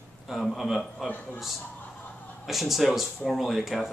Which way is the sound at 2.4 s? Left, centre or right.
Centre.